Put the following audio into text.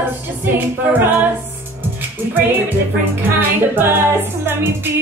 Just ain't for us. We crave a different kind of buzz. Let me feel.